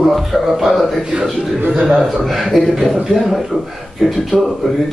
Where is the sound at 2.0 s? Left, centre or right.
Centre.